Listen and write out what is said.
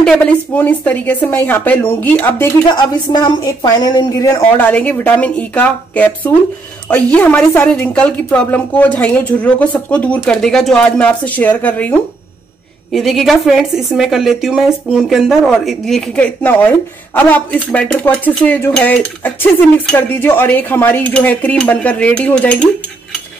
Table spoon इस तरीके से मैं यहाँ पे लूंगी। अब देखिएगा, अब इसमें हम एक फाइनल इंग्रेडिएंट और डालेंगे, विटामिन ई का कैप्सूल, और ये हमारे सारे रिंकल की प्रॉब्लम को, झाइयों झुर्रियों को सबको दूर कर देगा, जो आज मैं आपसे शेयर कर रही हूँ। ये देखिएगा फ्रेंड्स, इसमें कर लेती हूँ मैं स्पून के अंदर, और देखिएगा इतना ऑयल। अब आप इस बैटर को अच्छे से जो है अच्छे से मिक्स कर दीजिए और एक हमारी जो है क्रीम बनकर रेडी हो जाएगी।